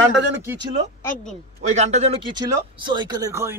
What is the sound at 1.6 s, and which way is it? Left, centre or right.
Speech, right.